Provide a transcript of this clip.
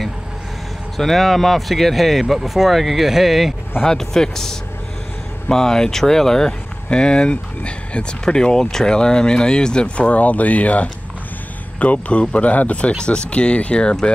So now I'm off to get hay, but before I could get hay, I had to fix my trailer, and it's a pretty old trailer. I mean, I used it for all the goat poop, but I had to fix this gate here a bit.